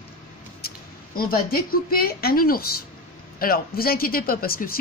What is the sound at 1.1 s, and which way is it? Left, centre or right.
Speech, left.